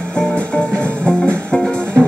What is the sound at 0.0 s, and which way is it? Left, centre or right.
Music, centre.